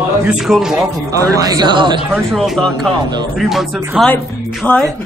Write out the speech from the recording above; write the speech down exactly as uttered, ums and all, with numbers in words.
Use code WAFFLE for thirty percent off Crunchyroll dot com. Three months of cut, cut.